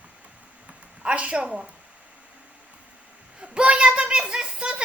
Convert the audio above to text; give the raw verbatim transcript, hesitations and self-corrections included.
А що? Бо я тобі вже сто.